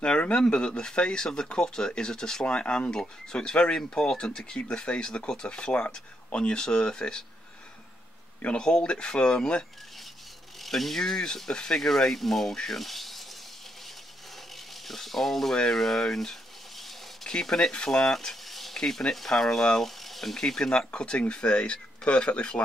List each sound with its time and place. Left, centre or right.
0.0 s speech: centre
8.5 s speech: centre
10.6 s speech: centre
14.9 s speech: centre
15.6 s a sound: centre
17.3 s speech: centre
20.0 s a sound: centre
20.3 s speech: centre